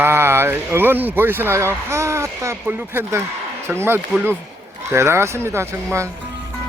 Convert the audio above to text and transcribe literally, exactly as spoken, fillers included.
아, 응원 보이시나요? 아따, 블루 팬들 정말 블루 대단하십니다. 정말.